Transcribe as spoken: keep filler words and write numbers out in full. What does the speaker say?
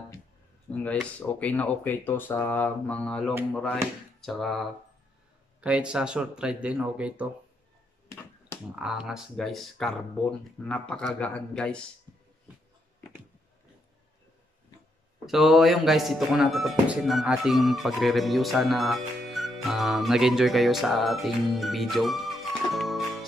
Yun guys, okay na okay to sa mga long ride, tsaka kahit sa short ride din, okay to. Ang angas guys, carbon, napakagaan guys. So ayun guys, dito ko na tatapusin ang ating pagre-review. Sana uh, nag-enjoy kayo sa ating video.